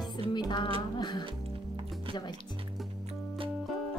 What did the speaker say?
맛있습니다. 진짜 맛있지?